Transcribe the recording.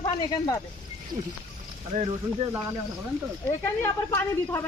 পানি এখান বাদে। আরে রসুন দিয়ে লাগালে আর হবে না তো। এখানে আবার পানি দিতে হবে।